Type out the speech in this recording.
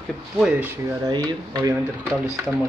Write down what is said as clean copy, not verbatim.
Que puede llegar a ir, obviamente los cables están